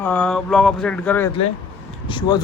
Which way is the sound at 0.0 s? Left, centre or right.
Centre.